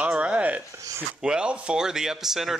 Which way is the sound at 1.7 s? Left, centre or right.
Centre.